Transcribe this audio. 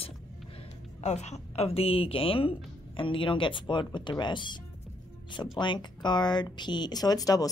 of the game, and you don't get spoiled with the rest. So blank guard, P, so it's double.